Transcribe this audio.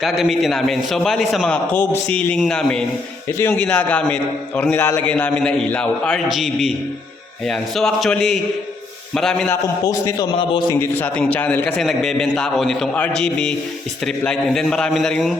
Gagamitin namin. So bali sa mga cove ceiling namin, ito yung ginagamit or nilalagay namin na ilaw, RGB. Ayan. So actually, marami na akong post nito, mga bossing, dito sa ating channel kasi nagbebenta ako nitong RGB strip light and then marami na rin.